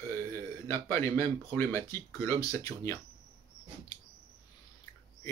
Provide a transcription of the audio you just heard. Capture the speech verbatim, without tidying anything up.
euh, n'a pas les mêmes problématiques que l'homme saturnien.